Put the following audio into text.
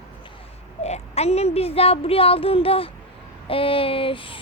Annem biz daha buraya aldığında.